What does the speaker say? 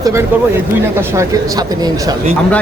বাস্তবায়ন করবো এই দুই নেতার সাথে নিয়ে ইনশাআল্লাহ। আমরা।